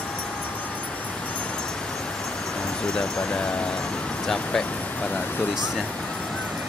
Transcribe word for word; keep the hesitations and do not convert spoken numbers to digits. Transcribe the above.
Yang sudah pada capek para turisnya.